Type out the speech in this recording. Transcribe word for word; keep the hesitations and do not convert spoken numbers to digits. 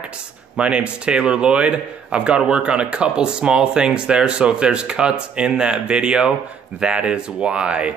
My name's Taylor Lloyd. I've got to work on a couple small things there, so if there's cuts in that video, that is why.